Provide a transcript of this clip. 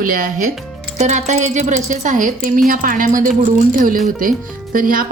आहेत. तर आता हे जे ब्रशेस आहेत ते मी ह्या पाण्यामध्ये बुडवून ठेवले होते. तर ह्या